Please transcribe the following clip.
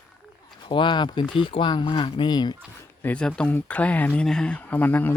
เพราะว่าพื้นที่กว้างมากนี่หรือจะตรงแคร่นี้นะฮะเอามานั่ง